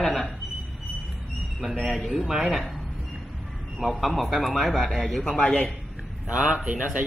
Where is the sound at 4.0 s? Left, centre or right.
Centre.